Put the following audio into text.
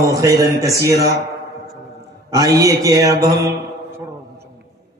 खैरन कसीरा। आइए कि अब हम।